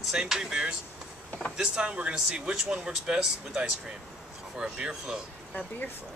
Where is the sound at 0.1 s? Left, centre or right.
Centre.